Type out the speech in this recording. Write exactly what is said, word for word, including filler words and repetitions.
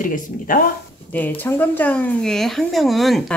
드리겠습니다. 네, 천검장의 학명은